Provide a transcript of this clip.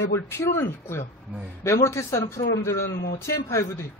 볼 필요는 있고요. 네. 메모리 테스트하는 프로그램들은 뭐 TM5도 있고.